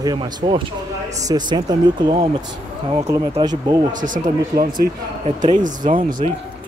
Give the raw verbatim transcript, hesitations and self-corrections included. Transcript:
Mais forte, sessenta mil quilômetros, é uma quilometragem boa, sessenta mil quilômetros aí, é três anos aí.